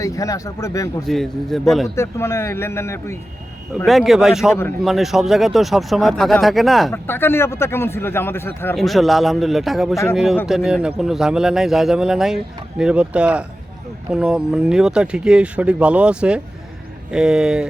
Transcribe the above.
এখানে আসার পরে ব্যাংক করছে। জি জি জি, বলেন। করতে একটু মানে লেনদেনের একটু ব্যাংকে ভাই সব মানে সব জায়গায় তো সব সময় ফাঁকা থাকে না। আপনার টাকা নিরাপত্তা কেমন ছিল যে আমাদের সাথে থাকার পরে? ইনশাল্লাহ আলহামদুলিল্লাহ, টাকা পয়সা টাকার কোনো নিরাপত্তা নিয়ে না কোনো ঝামেলা নাই, যায় ঝামেলা নাই, নিরাপত্তা কোনো মানে নিরাপত্তা ঠিকই সঠিক ভালো আছে।